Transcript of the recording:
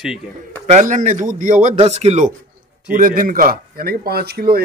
ठीक है। पहलन ने दूध दिया हुआ है 10 किलो पूरे दिन का, यानी कि 5 किलो।